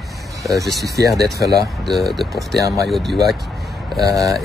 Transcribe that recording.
Je suis fier d'être là, de porter un maillot du WAC.